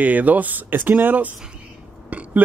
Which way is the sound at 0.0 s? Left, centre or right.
Right.